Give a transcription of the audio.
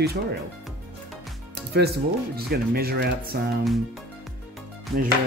Tutorial. First of all, we're just going to measure out